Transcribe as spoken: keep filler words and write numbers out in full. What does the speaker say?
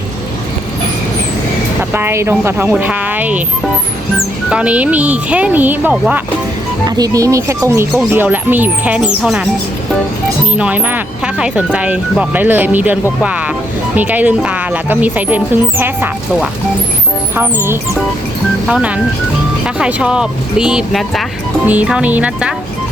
ต่อไปดงเกาะทองอุทัย ตอนนี้มีแค่นี้บอกว่า อาทิตย์นี้มีแค่กรงนี้กรงเดียวและมีอยู่แค่นี้เท่านั้น มีน้อยมาก ถ้าใครสนใจบอกได้เลย มีเดือนกว่าๆมีใกล้ลืมตาแล้วก็มีไซส์เดือนครึ่งแค่สามตัว เท่านี้ เท่านั้น ถ้าใครชอบรีบนะจ๊ะ มีเท่านี้นะจ๊ะ